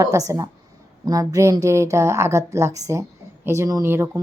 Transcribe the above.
পারতেছে না, ওনার ব্রেনে এটা আঘাত লাগছে, এই জন্য উনি এরকম।